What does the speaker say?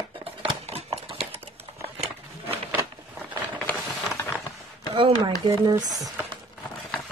Oh my goodness.